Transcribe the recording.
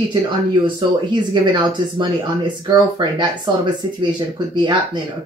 Cheating on you, so he's giving out his money on his girlfriend. That sort of a situation could be happening.